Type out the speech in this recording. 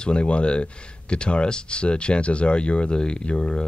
When they want guitarists, chances are you're